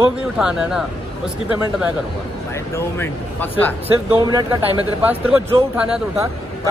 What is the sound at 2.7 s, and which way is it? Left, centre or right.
Speech, centre.